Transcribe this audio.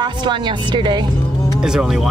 Last one yesterday. Is there only one?